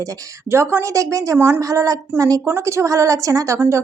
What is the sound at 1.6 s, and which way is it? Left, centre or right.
Speech, right.